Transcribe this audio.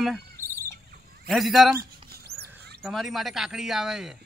હે સીતારામ, તમારી માટે કાકડી આવે છે.